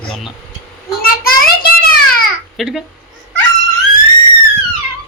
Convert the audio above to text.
ఉన్నా పెట్టుకో.